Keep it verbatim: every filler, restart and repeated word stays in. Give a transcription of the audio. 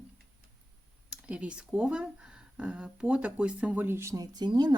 Військовим по такій символічній ціні.